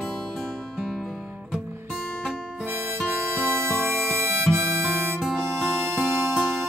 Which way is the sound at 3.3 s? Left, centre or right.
Right.